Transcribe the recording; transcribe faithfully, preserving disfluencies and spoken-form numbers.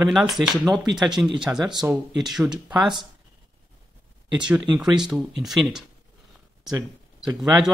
Terminals, they should not be touching each other, so it should pass, it should increase to infinity. The, the gradual.